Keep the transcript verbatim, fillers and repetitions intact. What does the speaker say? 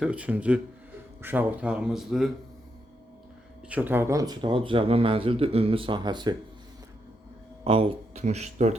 Üçüncü uşaq otağımızdır. İki otaqdan üç otağa düzəlmə mənzildir. Ümumi sahəsi altmış dörd.